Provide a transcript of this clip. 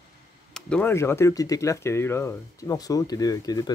Dommage, j'ai raté le petit éclair qu'il y avait eu là, petit morceau qui est dépassé.